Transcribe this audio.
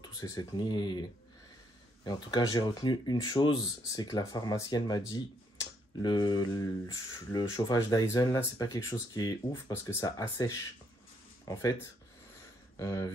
Tousser cette nuit. Et en tout cas, j'ai retenu une chose, c'est que la pharmacienne m'a dit le chauffage Dyson, là, c'est pas quelque chose qui est ouf parce que ça assèche, en fait.